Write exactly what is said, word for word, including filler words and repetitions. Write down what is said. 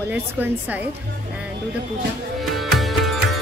Let's go inside and do the puja.